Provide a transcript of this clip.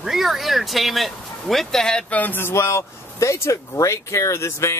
Rear entertainment with the headphones as well. They took great care of this van.